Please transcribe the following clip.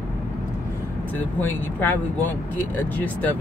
To the point you probably won't get a gist of